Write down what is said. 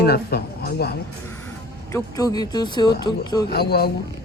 났어. 아이고 아이고. 쪽쪽이 주세요, 쪽쪽이. 아이고 아이고.